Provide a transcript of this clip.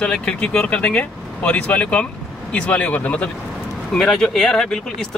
वाले खिड़की की ओर कर देंगे और इस वाले को हम इस वाले को कर देंगे। मतलब मेरा जो एयर है बिल्कुल इस